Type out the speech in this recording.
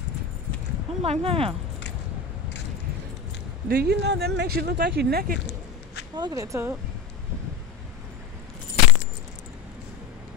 I'm like, ma'am, do you know that makes you look like you're naked? Oh, look at that tub.